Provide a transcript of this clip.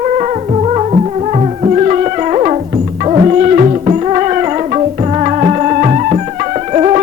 ওলি।